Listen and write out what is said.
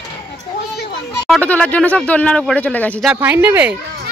Photo তোলার জন্য সব দোলনার উপরে চলে গেছে। যা ফাইন নেবে।